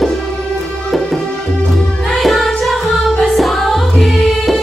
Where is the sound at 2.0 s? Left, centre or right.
Centre.